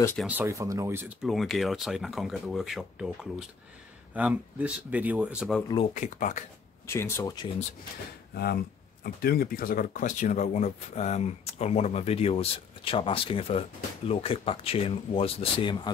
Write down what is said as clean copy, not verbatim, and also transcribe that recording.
Firstly, I'm sorry for the noise. It's blowing a gale outside and I can't get the workshop door closed. This video is about low kickback chainsaw chains. I'm doing it because I got a question about on one of my videos, a chap asking if a low kickback chain was the same